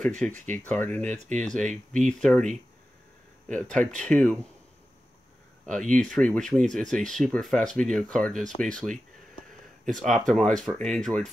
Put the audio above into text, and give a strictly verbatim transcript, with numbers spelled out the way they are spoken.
fifty-six gig card, and it is a V thirty uh, type two uh, U three, which means it's a super fast video card that's basically it's optimized for Android.